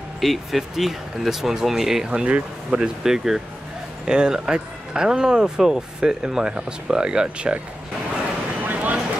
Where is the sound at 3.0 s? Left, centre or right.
Centre.